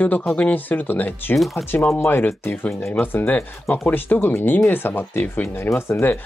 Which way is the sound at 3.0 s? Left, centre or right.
Left.